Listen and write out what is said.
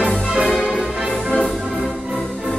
(no speech)